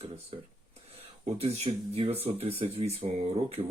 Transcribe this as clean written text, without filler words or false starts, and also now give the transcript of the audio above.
РСР. У 1938 році.